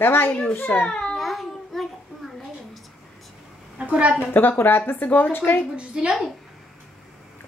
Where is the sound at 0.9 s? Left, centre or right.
Centre.